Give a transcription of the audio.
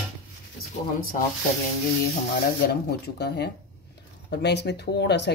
इसको हम साफ कर लेंगे। ये हमारा गर्म हो चुका है और मैं इसमें थोड़ा सा